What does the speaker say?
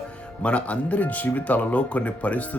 మన అందరి జీవితాలలో కొన్ని పరిస్థితులు.